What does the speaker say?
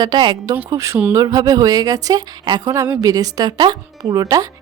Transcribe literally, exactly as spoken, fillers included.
একদম খুব সুন্দরভাবে হয়ে গেছে। এখন আমি বেরেস্তাটা পুরোটা।